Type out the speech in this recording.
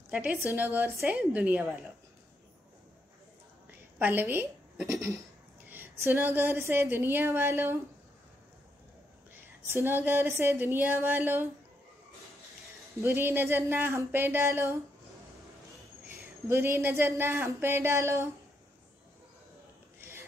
That is सुनो गौर से दुनिया वालो. पल्लवी. सुनो गौर से दुनिया वालो, सुनो गौर से दुनिया वालो, बुरी नज़र ना हम पे डालो, बुरी नज़र ना हम पे डालो.